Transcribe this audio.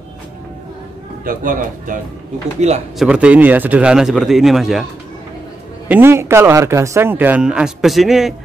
Udah kuat Mas, dan cukupilah. Seperti ini ya, sederhana seperti ini Mas ya. Ini kalau harga seng dan asbes ini.